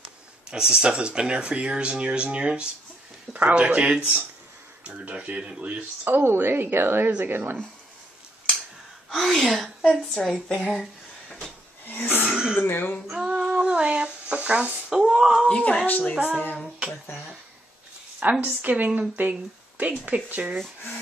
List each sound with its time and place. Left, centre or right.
0.5 s speech: centre
6.0 s a woman's voice: right
9.1 s speech: centre
10.5 s speech: centre
11.8 s roaring cats: left
12.3 s throat clearing: centre
12.5 s speech: left
13.1 s female singing: centre
13.4 s a sound: centre; by 14.7 s right
14.9 s speech: centre
15.4 s a woman's voice: left
18.4 s a woman's voice: right